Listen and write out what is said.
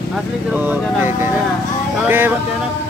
Asli jeruk Pontianak. Oke. Ya. Kalau Oke. di Pontianak.